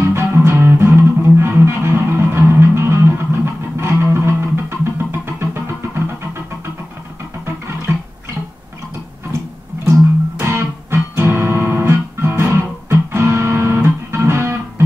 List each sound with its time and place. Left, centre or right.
0.0 s music: right
7.4 s music: right
10.4 s music: right